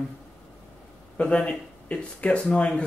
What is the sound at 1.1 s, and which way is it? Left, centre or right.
Speech, centre.